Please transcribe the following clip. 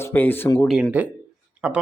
സ്പേസും കൂടിയുണ്ട്. അപ്പോൾ.